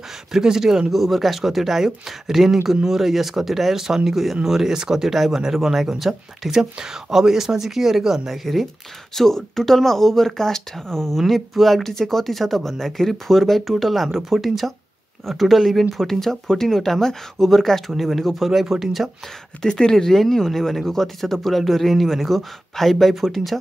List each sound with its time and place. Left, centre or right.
0.3 s speech: centre
0.9 s speech: centre
6.5 s speech: centre
9.1 s speech: centre
11.1 s speech: centre
15.9 s speech: centre
18.5 s speech: centre
19.6 s speech: left; by 23.6 s centre